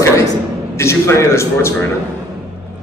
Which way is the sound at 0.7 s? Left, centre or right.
Left.